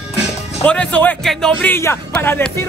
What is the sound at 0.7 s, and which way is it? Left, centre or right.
Speech, centre.